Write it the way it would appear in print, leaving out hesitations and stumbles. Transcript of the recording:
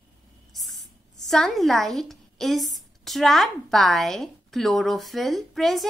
Sunlight is trapped by chlorophyll present.